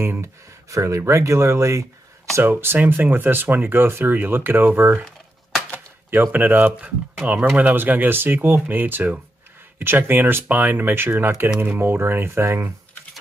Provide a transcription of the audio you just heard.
Fairly regularly. So same thing with this one. You go through, you look it over, you open it up. Oh, remember when that was going to get a sequel? Me too. You check the inner spine to make sure you're not getting any mold or anything.